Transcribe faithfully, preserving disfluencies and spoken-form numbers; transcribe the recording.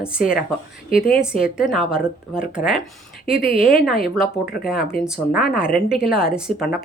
சீரகம் இதையும் சேர்த்து நான் வறு வறுக்கிறேன். இது ஏன் நான் இவ்வளோ போட்டிருக்கேன் அப்படின்னு சொன்னால், நான் ரெண்டு கிலோ அரிசி பண்ண.